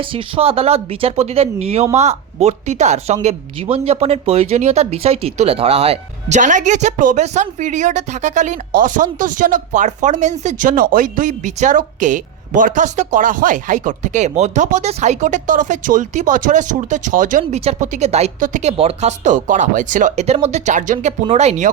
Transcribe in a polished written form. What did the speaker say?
শীর্ষ আদালত বিচারপতিদের নিয়মাবর্তিতার সঙ্গে জীবনযাপনের প্রয়োজনীয়তার বিষয়টি তুলে ধরা হয়। জানা গিয়েছে, প্রবেশন পিরিয়ডে থাকাকালীন অসন্তোষজনক পারফরমেন্সের জন্য ওই দুই বিচারককে বরখাস্ত করা হয় হাইকোর্ট থেকে। মধ্যপ্রদেশ হাইকোর্টের তরফে চলতি বছরের শুরুতে ছজন বিচারপতিকে দায়িত্ব থেকে বরখাস্ত করা হয়েছিল। এদের মধ্যে চারজনকে পুনরায় নিয়োগ।